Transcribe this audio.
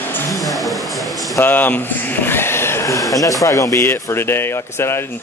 And that's probably going to be it for today. Like I said, I didn't.